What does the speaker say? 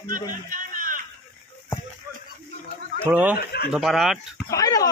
হলো দোপার 8।